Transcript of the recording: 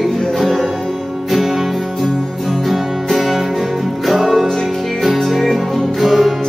เคย เราจะคิดถึงคน